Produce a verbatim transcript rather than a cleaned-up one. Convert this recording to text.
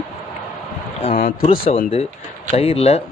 துருசை வந்து தயிரில்.